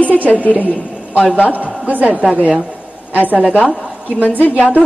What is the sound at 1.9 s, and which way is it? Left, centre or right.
Speech, right.